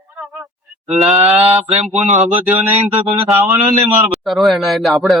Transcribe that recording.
લા પ્રેમ કોઈનો હગો થયો નહીં તો કોઈને થવાનો નહીં મારો. કરો એના એટલે આપણે.